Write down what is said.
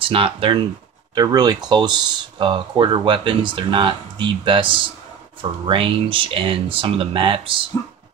It's not, they're really close quarter weapons. They're not the best for range, and some of the maps.